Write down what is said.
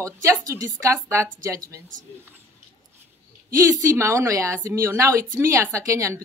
Just to discuss that judgment. Hii si maono ya Azimio. Now it's me as a Kenyan.